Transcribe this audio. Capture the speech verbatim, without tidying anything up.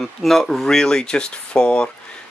Not really just for